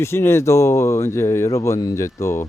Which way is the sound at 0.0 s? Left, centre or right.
Left.